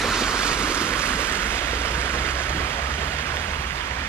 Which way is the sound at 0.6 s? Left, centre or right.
Left.